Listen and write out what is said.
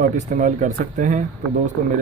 आप इस्तेमाल कर सकते हैं। तो दोस्तों मेरे